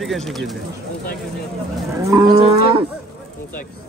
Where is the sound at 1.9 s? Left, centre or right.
Centre.